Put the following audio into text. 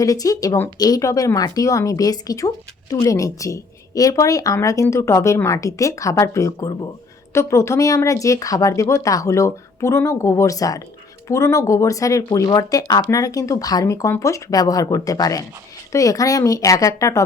ফেলেছি এবং এই টবের মাটিও আমি বেশ কিছু তুলে নিচ্ছি। এরপরেই আমরা কিন্তু টবের মাটিতে খাবার প্রয়োগ করব। তো প্রথমেই আমরা যে খাবার দেব তা হলো পুরনো গোবর সার। পুরনো গোবর সারের পরিবর্তে আপনারা কিন্তু ভার্মি কম্পোস্ট ব্যবহার করতে পারেন। তো এখানে আমি এক একটা টব।